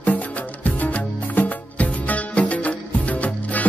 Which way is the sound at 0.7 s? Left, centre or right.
Left.